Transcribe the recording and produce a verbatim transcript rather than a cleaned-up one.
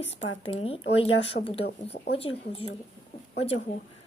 Спати ні. Ой, я що буду в одягу, одягу.